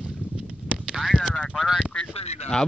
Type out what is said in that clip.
काय झाला? कोणा? हा.